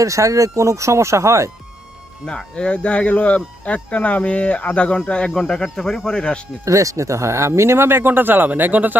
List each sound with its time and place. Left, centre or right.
0.0 s speech: right
2.2 s speech: centre
6.7 s speech: right